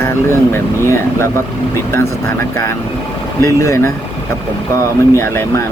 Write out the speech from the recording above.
เรื่องแบบนี้เราก็ติดตามสถานการณ์เรื่อยๆนะครับผมก็ไม่มีอะไรมาก。